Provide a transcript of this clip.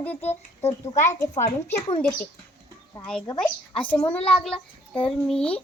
देते, तर तू काय ते फाडून फेकून देते. काय ग बाई, असं म्हणू लागलं. तर मी.